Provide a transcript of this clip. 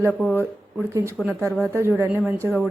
ఉడికించుకున్న తర్వాత చూడండి మంచిగా.